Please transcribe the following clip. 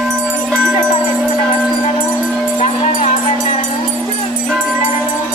మీ ఇంట తెచ్చుకున్న వస్తువులను, బంగారు ఆభరణాలను, మీ పిల్లలను.